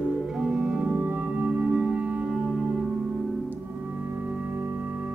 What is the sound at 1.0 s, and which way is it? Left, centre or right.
Music, right.